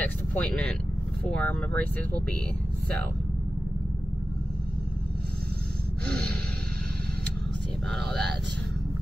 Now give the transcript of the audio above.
Next appointment for my braces will be. So we'll see about all that.